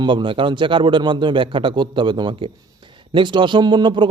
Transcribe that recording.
নয়, কারণ চেকার বোর্ডের মাধ্যমে ব্যাখ্যাটা করতে হবে তোমাকে। নেক্সট, অসম্পূর্ণ।